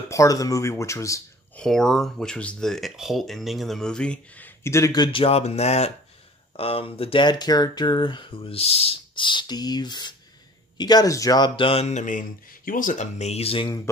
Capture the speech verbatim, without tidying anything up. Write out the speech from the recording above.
Part of the movie, which was horror, which was the whole ending of the movie, he did a good job in that. Um, the dad character, who was Steve, he got his job done. I mean, he wasn't amazing,